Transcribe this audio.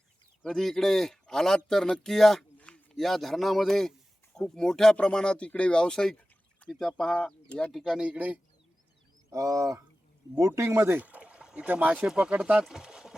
कधी इकडे आलात तर नक्की या. या धरणामध्ये खूप मोठ्या प्रमाणात इकडे व्यावसायिक इथं पहा, या ठिकाणी इकडे बोटिंगमध्ये इथे मासे पकडतात.